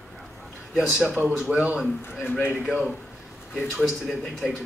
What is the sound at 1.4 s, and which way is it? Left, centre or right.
A man's voice, centre.